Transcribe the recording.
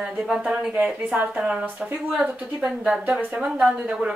dei pantaloni che risaltano la nostra figura, tutto dipende da dove stiamo andando e da quello.